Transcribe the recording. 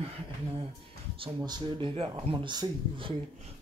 And someone said that I'm gonna see, you feel?